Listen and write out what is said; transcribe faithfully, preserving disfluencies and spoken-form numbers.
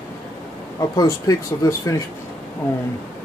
I'll post pics of this finish on.